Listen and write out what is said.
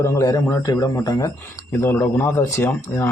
யாரையும் முன்னேற்றி விட மாட்டாங்க. இது அவரோட குணாதிசயம்.